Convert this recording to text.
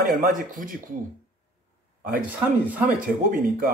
얼마지? 9지, 9. 아, 이제 3이, 3의 제곱이니까.